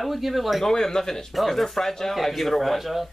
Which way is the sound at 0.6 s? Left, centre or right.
Centre.